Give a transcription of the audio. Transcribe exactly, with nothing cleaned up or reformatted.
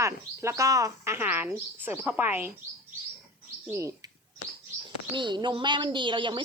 แล้วก็อาหารเสริมเข้าไป นี่ นี่นมแม่มันดีเรายังไม่